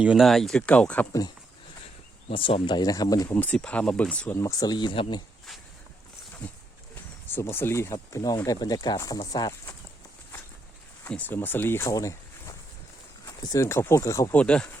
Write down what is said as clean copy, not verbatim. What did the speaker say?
อยู่หน้าอีกคือเก่าครับนี่ มาซ่อมใดนะครับวันนี้ผมสิพามาเบิ่งสวนมักสลีนะครับนี่ สวนมักสลีครับพี่น้องได้บรรยากาศธรรมชาติ นี่สวนมักสลีเขานี่ ไปเซินข้าวโพดกับข้าวโพดเด้อ